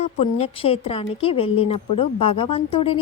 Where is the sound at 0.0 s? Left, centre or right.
Left.